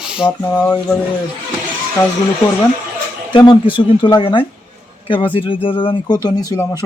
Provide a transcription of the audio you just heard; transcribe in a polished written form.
তো আপনারা ওইভাবে কাজগুলো করবেন, তেমন কিছু কিন্তু লাগে নাই। ক্যাপাসিটার জানি কত নিয়েছিল আমার।